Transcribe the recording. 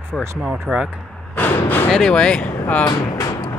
For a small truck. Anyway,